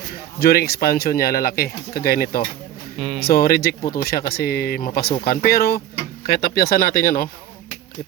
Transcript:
During expansion niya, lalaki. Kagaya nito. So reject po to siya kasi mapasukan. Pero kahit tapyasan natin yan, oh.